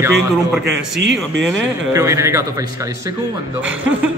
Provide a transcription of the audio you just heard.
Pendulum perché sì, va bene. Prima viene negato, fai scala il secondo.